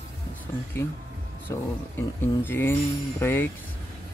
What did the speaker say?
It's okay. So in engine, brakes.